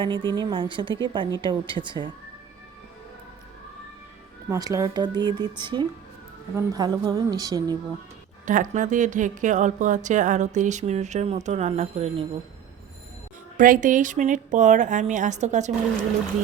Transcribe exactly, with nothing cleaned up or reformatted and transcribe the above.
পানি দিইনি, মাংস থেকে পানিটা উঠেছে। মশলাটা দিয়ে দিচ্ছি, এখন ভালোভাবে মিশিয়ে নিব। ঢাকনা দিয়ে ঢেকে অল্প আঁচে আরও তিরিশ মিনিটের মতো রান্না করে নেব। প্রায় তিরিশ মিনিট পর আমি আস্ত কাঁচামরিচগুলো দিয়ে।